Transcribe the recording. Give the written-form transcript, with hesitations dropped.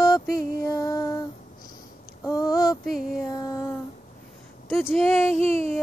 पिया, ओ पिया, तुझे ही।